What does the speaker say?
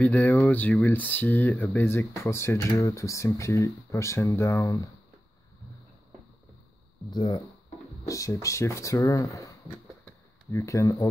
Videos, you will see a basic procedure to simply pushing down the Shapeshifter. You can